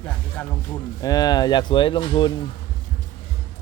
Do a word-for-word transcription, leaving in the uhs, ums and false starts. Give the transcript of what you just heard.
อย่างคือการลงทุน เอออยากสวยลงทุน